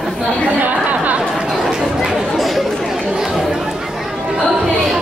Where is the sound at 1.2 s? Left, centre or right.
Centre.